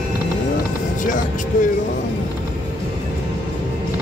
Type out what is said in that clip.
Yeah, the jack's paid on.